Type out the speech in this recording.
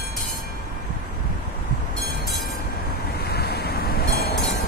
(no speech)